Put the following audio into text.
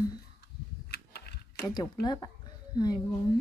Cả chục lớp á. 2, 4.